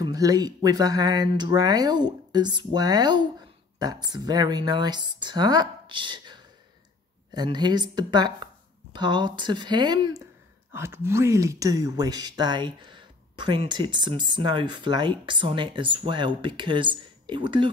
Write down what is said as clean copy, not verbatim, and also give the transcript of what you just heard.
Complete with a handrail as well. That's a very nice touch. And here's the back part of him. I really do wish they printed some snowflakes on it as well, because it would look